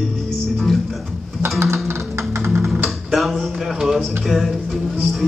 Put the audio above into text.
Delícia de cantar. Da manga rosa quero ver.